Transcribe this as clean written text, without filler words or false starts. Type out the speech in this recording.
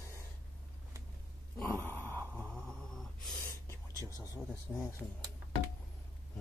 ああ、気持ちよさそうですね。